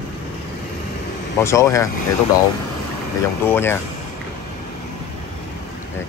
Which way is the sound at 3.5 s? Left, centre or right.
Centre.